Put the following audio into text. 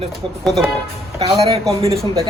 কত বড় কালারের কম্বিনেশন দেখেন।